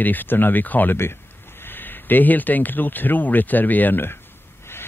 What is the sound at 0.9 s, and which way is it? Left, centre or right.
Speech, left.